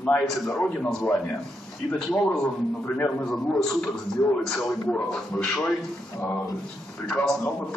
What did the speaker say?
На эти дороги названия. И таким образом, например, мы за двое суток сделали целый город. Большой, прекрасный опыт.